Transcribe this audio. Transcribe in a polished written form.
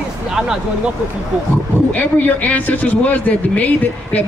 I'm not joining up with people. Whoever your ancestors was that made